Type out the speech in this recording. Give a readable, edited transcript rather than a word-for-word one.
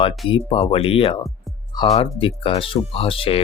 ದೀಪಾವಳಿಯ ಹಾರ್ದಿಕ ಶುಭಾಶಯ.